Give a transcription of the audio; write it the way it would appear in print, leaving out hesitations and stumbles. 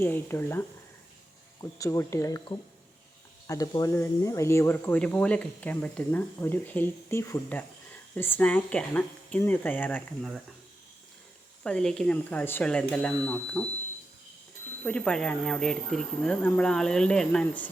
ആയിട്ടുള്ള കൊച്ചുകുട്ടികൾക്കും അതുപോലെ തന്നെ വലിയവർക്കും ഒരുപോലെ കഴിക്കാൻ പറ്റുന്ന ഒരു ഹെൽത്തി ഫുഡ്, ഒരു സ്നാക്കാണ് ഇന്ന് തയ്യാറാക്കുന്നത്. അപ്പോൾ അതിലേക്ക് നമുക്ക് ആവശ്യമുള്ള എന്തെല്ലാം നോക്കാം. ഒരു പഴമാണ് ഞാൻ അവിടെ എടുത്തിരിക്കുന്നത്. നമ്മൾ ആളുകളുടെ എണ്ണം അനുസരിച്ച്.